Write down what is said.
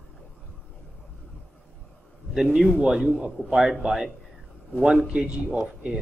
The new volume occupied by 1 kg of air.